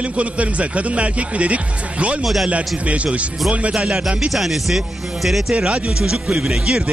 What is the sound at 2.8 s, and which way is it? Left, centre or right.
Speech, right.